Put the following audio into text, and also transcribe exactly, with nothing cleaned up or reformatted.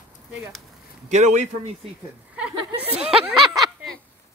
There you go. Get away from me, Satan.